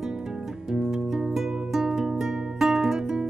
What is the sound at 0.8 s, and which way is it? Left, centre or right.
Music, centre.